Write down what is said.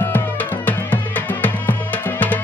(no speech)